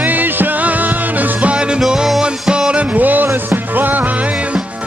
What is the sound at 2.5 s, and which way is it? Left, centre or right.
Music, centre.